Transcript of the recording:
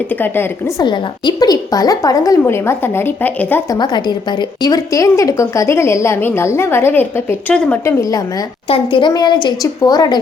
எடுத்துக்காட்டா இருக்குன்னு சொல்லலாம். இப்படி பல படங்கள் மூலியமா தன் நடிப்பை யதார்த்தமா காட்டியிருப்பாரு. இவர் தேர்ந்தெடுக்கும் கதைகள் எல்லாமே நல்ல வரவேற்பை பெற்றது மட்டும் இல்லாம தன் திறமையால ஜெயிச்சு போராட.